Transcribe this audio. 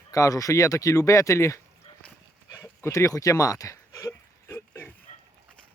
Кажу, що є такі любителі, котрі хочуть мати.